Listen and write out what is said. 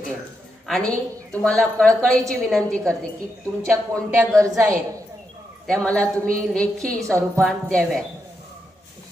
आणि तुम्हाला कळकळीची विनंती करते की तुमच्या कोणत्या गरजा आहेत त्या मला तुम्ही लेखी स्वरूपात द्याव्या.